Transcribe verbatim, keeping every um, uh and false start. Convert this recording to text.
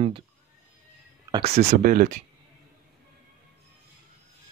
Accessibility.